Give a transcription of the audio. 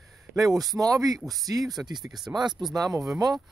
Lej, v osnovi vsi, vsaj tisti, ki se malo spoznamo, vemo,